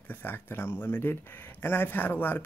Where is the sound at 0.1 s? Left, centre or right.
Left.